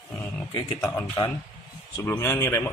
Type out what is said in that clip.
Oke, kita on kan. Sebelumnya ini remote.